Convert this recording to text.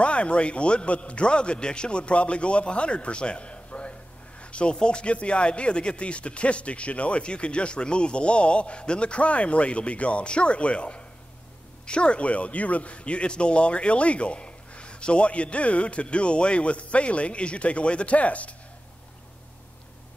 Crime rate would, but drug addiction would probably go up 100%. Right. So folks get the idea, they get these statistics, you know, if you can just remove the law, then the crime rate will be gone. Sure it will. Sure it will. It's no longer illegal. So what you do to do away with failing is you take away the test.